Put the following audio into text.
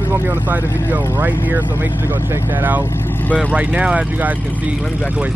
It's gonna be on the side of the video right here, so make sure to go check that out. But right now, as you guys can see, let me back away.